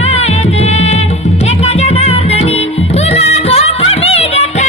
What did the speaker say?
येते. एका जनार्दनी तुला धोका मी देते.